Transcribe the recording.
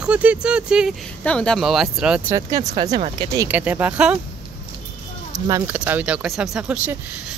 5 წუთი და უნდა მოვასწროთ, რადგან 9-ზე მარკეტი იკეტება, ხო? მამიკო წავიდა უკვე სამსახურში.